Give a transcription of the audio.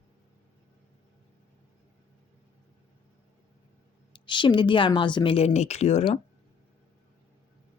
Şimdi diğer malzemelerini ekliyorum.